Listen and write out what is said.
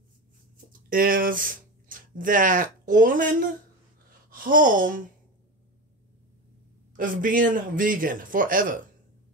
Is that Orlyn Home is being vegan forever.